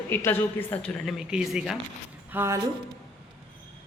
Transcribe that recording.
ఇట్లా చూపిస్తా చూడండి మీకు ఈజీగా. హాలు.